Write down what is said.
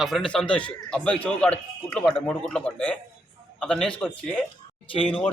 నా ఫ్రెండ్ సంతోష్ అబ్బాయికి చౌక కుట్లు పడ్డాయి, 3 కుట్లు పడ్డాయి. అతను వేసుకొచ్చి చైన్ కూడా.